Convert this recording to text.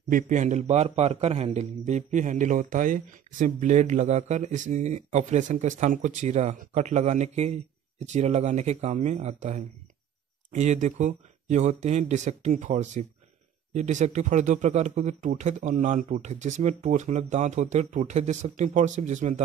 BP handle, bar Parker handle, BP handle होता है। इसमें ब्लेड लगाकर इस ऑपरेशन के स्थान को चीरा कट लगाने के, चीरा लगाने के काम में आता है। ये देखो, ये होते हैं डिसेक्टिंग फॉर्सेप। ये डिसेक्टिंग फॉर्सेप दो प्रकार के होते हैं, टूथेड और नॉन टूथेड। जिसमें टूथ मतलब दांत होते हैं टूथेड डिसेक्टिंग फॉर्सेप, जिसमें।